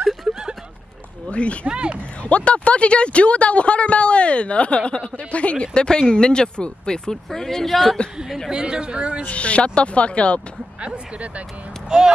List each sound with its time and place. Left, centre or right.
0.3 s a sound: centre
1.3 s speech: left
1.7 s a woman's voice: right
2.2 s speech: left
7.1 s speech: centre
8.5 s a woman's voice: right
9.3 s speech: left
11.9 s speech: centre